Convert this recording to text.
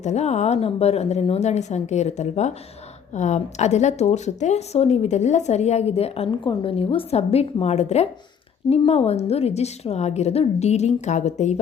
ಆ ನಂಬರ್ ಅಂದರೆ ನೋಂದಣಿ ಸಂಖ್ಯೆ ಇರುತ್ತಲ್ವ, ಅದೆಲ್ಲ ತೋರಿಸುತ್ತೆ. ಸೊ ನೀವು ಇದೆಲ್ಲ ಸರಿಯಾಗಿದೆ ಅಂದ್ಕೊಂಡು ನೀವು ಸಬ್ಮಿಟ್ ಮಾಡಿದ್ರೆ ನಿಮ್ಮ ಒಂದು ರಿಜಿಸ್ಟರ್ ಆಗಿರೋದು ಡೀಲಿಂಕ್ ಆಗುತ್ತೆ.